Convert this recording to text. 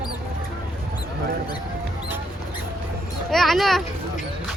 ए आणा.